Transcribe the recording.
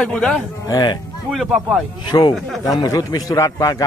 Cuida, é? É. Cuida, papai. Show. Tamo junto, misturado com a